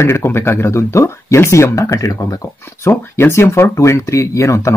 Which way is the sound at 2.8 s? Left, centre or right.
Left.